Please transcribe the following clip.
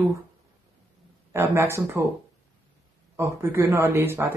Du er opmærksom på og begynder at læse bare.